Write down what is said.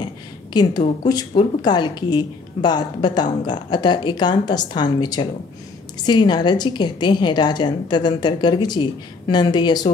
किंतु कुछ पूर्व काल की बात बताऊंगा, अतः एकांत स्थान में चलो। श्री नारद जी कहते हैं, राजन, तदंतर गर्ग जी नंद यशो।